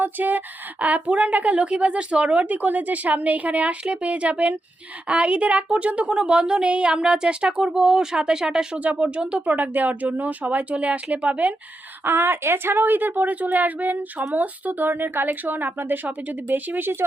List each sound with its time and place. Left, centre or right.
0.0 s a woman's voice: right; by 8.8 s centre
8.8 s speech: right
12.0 s speech: right